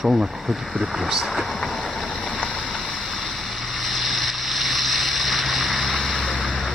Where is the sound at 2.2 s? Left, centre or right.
Left.